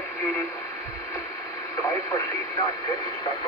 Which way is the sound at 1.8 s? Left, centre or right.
Left.